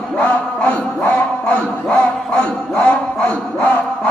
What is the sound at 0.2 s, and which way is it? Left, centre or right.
Speech, left.